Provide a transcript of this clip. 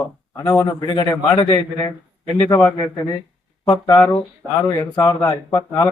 ಹಣವನ್ನು ಬಿಡುಗಡೆ ಮಾಡದೇ ಇದ್ದರೆ ಖಂಡಿತವಾಗಿ ಹೇಳ್ತೇನೆ, 26/6/2024.